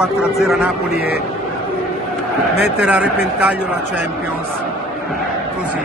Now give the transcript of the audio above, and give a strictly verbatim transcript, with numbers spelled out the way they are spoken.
quattro a zero a Napoli e mettere a repentaglio la Champions. Così.